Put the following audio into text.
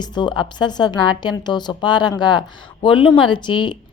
అప్సరస నాట్యంతో సుపారంగా ఒళ్ళు మరిచి.